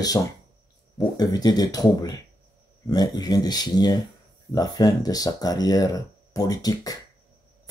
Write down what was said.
Pour éviter des troubles. Mais il vient de signer la fin de sa carrière politique.